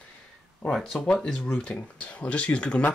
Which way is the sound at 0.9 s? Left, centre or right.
Centre.